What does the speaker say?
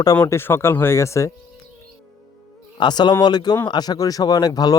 মোটামুটি সকাল হয়ে গেছে। আসসালামু আলাইকুম, আশা করি সবাই অনেক ভালো।